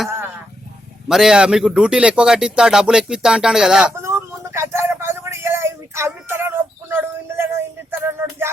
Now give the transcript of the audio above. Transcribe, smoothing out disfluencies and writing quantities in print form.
మరి మీకు డ్యూటీలు ఎక్కువ కట్టిస్తా, డబ్బులు ఎక్కువ ఇస్తా అంటాడు కదా. డబ్బులు ముందు కట్టాలి, పనులు కూడా అవి ఇస్తారని ఒప్పుకున్నాడు, ఇల్లు ఇల్లు ఇస్తారన్నాడు.